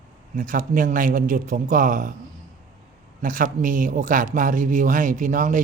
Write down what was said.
นะครับ เนื่องในวันหยุดผมก็ นะครับมีโอกาสมารีวิวให้พี่น้องได้